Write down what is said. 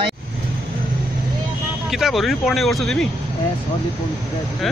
किताबहरू नि पढ्ने गर्छौ तिमी? ए, सरले पढ्नु।